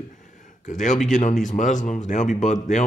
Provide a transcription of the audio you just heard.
Because they'll be getting on these Muslims. They don't